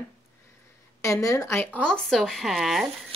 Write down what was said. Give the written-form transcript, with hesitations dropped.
And then I also had